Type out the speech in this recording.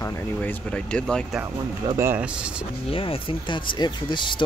Anyways, but I did like that one the best. Yeah, I think that's it for this.